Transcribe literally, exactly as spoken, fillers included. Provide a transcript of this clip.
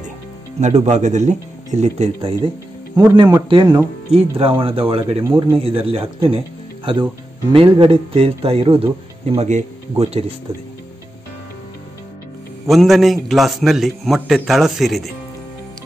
ನಡುಭಾಗದಲ್ಲಿ ಇಲ್ಲಿ ತೇಲ್ತಾ ಇದೆ. ಮೂರನೇ ಮೊಟ್ಟೆಯನ್ನು ಈ ದ್ರಾವಣದ ಒಳಗಡೆ ಮೂರನೇ ಇದರಲ್ಲಿ ಹಾಕ್ತೇನೆ. ಅದು ಮೇಲ್ಗಡೆ ತೇಲ್ತಾ ಇರುವುದು ನಿಮಗೆ ಗೋಚರಿಸ್ತದೆ. ಒಂದನೇ ಗ್ಲಾಸ್ನಲ್ಲಿ ಮೊಟ್ಟೆ ತಳ ಸೇರಿದೆ.